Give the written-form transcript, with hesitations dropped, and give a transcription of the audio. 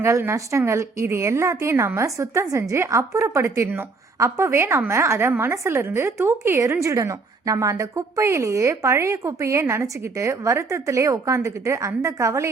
நஷ்டங்கள் இது எல்லாத்தையும் நாம சுத்தம் செஞ்சு அப்புறப்படுத்திடணும். அப்பவே நம்ம அதை மனசுல இருந்து தூக்கி எறிஞ்சிடணும். நம்ம அந்த குப்பையிலேயே பழைய குப்பையே நினச்சிக்கிட்டு வருத்தத்திலே உட்காந்துக்கிட்டு அந்த கவலை.